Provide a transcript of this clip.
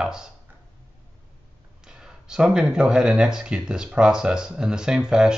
So I'm going to go ahead and execute this process in the same fashion.